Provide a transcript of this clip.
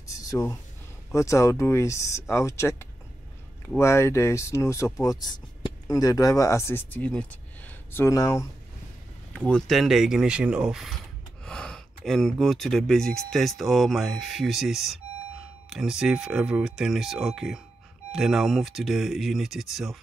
So what I'll do is I'll check why there is no support in the driver assist unit. So now we'll turn the ignition off and go to the basics, test all my fuses and see if everything is okay. Then I'll move to the unit itself.